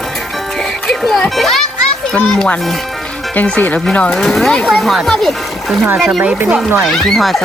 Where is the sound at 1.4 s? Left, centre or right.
Centre.